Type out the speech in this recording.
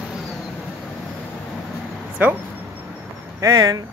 So, and